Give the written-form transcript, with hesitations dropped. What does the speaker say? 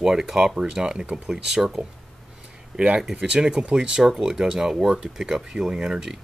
Why the copper is not in a complete circle. If it's in a complete circle, it does not work to pick up healing energy.